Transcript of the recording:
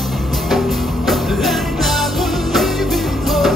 And I believe in.